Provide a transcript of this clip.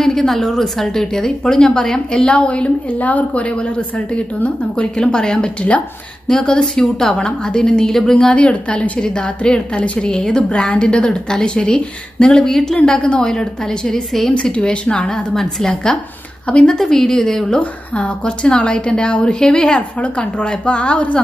എനിക്ക് നല്ലൊരു റിസൾട്ട് കിട്ടിയത്. ഇപ്പോഴും ഞാൻ പറയാം, എല്ലാ ഓയിലും എല്ലാവർക്കും ഒരേപോലെ റിസൾട്ട് കിട്ടുമെന്ന് നമുക്കൊരിക്കലും പറയാൻ പറ്റില്ല. നിങ്ങൾക്കത് സ്യൂട്ട് ആവണം. അതിന് നീലഭൃംഗാദി എടുത്താലും ശരി, ധാത്രി എടുത്താലും ശരി, ഏത് ബ്രാൻഡിന്റെത് എടുത്താലും ശരി, നിങ്ങൾ വീട്ടിലുണ്ടാക്കുന്ന ഓയിൽ എടുത്താലും ശരി, സെയിം സിറ്റുവേഷൻ ആണ്. അത് മനസ്സിലാക്കുക. അപ്പോൾ ഇന്നത്തെ വീഡിയോ ഇതേ ഉള്ളൂ. കുറച്ച് നാളായിട്ട് എന്റെ ആ ഒരു heavy hair fall control ആയപ്പോൾ ആ ഒരു